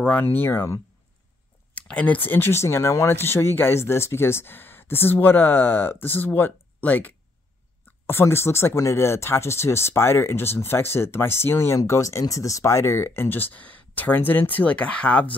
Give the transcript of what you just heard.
Aranearum. And it's interesting, and I wanted to show you guys this because this is what like a fungus looks like when it attaches to a spider and just infects it. The mycelium goes into the spider and just turns it into like a half